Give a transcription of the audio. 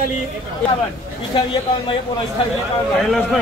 51 28 51માં 1 28 51.